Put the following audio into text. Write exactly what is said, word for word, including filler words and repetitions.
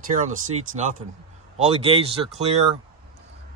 Tear on the seats, nothing. All the gauges are clear.